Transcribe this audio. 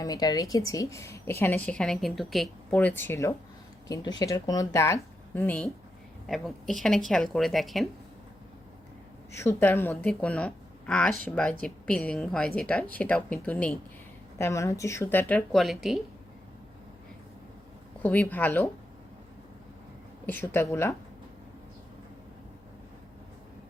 আমি এটা রেখেছি, এখানে সেখানে কিন্তু কেক পড়েছিল, কিন্তু সেটার কোনো দাগ নেই। এবং এখানে খেয়াল করে দেখেন, সুতার মধ্যে কোনো আঁশ বা যে পিলিং হয় যেটা, সেটাও কিন্তু নেই। তার মানে হচ্ছে সুতাটার কোয়ালিটি খুবই ভালো এই সুতাগুলা।